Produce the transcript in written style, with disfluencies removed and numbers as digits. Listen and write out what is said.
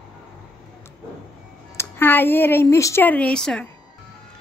हाँ, ये रही मिस्टर रेसर।